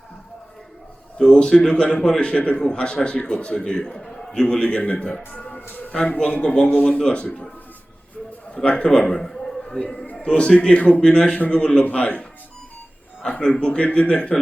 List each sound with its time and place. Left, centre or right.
1.3 s a man's voice: centre
5.5 s a sound: left
5.9 s a man's voice: centre
8.5 s a man's voice: centre
10.8 s a man's voice: left
13.4 s speech: centre